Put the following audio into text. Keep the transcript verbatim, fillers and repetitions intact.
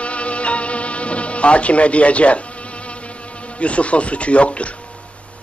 Hakime diyeceğim. Yusuf'un suçu yoktur.